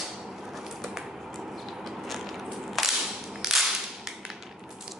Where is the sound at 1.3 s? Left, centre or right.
Centre.